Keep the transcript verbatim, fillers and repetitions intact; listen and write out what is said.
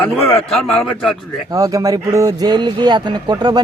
అందుకు కాలం అనుభవించాల్సిందే. ఓకే, మరి ఇప్పుడు జైలుకి అతని కుట్ర.